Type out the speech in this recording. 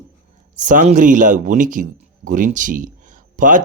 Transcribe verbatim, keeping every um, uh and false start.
సాంగ్రీలా ఉనికి గురించి.